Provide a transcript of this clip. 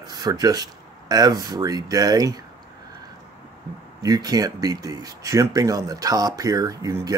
For just every day, you can't beat these. Jimping on the top here, you can get